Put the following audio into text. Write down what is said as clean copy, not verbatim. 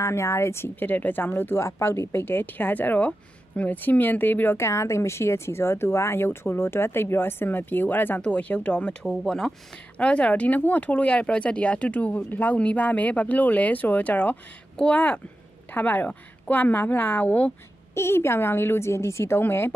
များတဲ့ချည်ဖြစ်တဲ့အတွက်ကြောင့်မလို့ သူကအပေါက်တွေပိတ်တယ်။ဒီဟာကျတော့ချည်မျှင်သေးပြီးတော့ကန်အားသိပ်မရှိတဲ့ချည်ဆိုတော့ သူကအရုပ်ထိုးလို့အတွက်သိပ်ပြီးတော့အဆင်မပြေဘူး။အဲဒါကြောင့်သူ့ကိုရုပ်တော့မထိုးဘူးပေါ့နော်။အဲ့တော့ကျတော့ဒီနှစ်ခုကထိုးလို့ရတဲ့ project တွေကအတူတူလောက်နီးပါမယ်။ဘာဖြစ်လို့လဲဆိုတော့ကျတော့ကိုကထားပါတော့ကိုကမာဖလာကိုအီအီပြောင်ပြောင်လေးလိုချင်ဒီချည်သုံးမယ်။